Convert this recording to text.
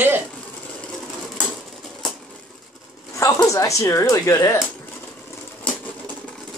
Hit. That was actually a really good hit.